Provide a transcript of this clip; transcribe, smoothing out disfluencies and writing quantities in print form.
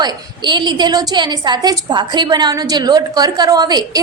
હોય એ લીધેલો છે અને સાથે જ ભાખરી બનાવવાનો જે લોટ કરકરો આવે એ.